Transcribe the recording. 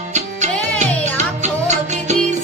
એ આખો દીધી.